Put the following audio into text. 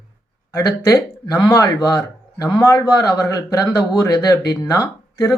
அடுத்து நம்மாழ்வார். நம்மாழ்வார் அவர்கள் பிறந்த ஊர் எது அப்படின்னா?